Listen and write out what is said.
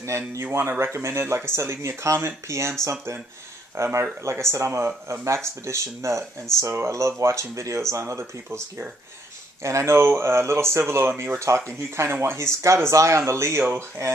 And you want to recommend it, like I said, leave me a comment, PM something. Like I said, I'm a Maxpedition nut, and so I love watching videos on other people's gear. And I know little Civilo and me were talking. He kind of he's got his eye on the Leo,